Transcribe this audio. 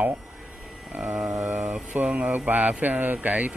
Phương và cái.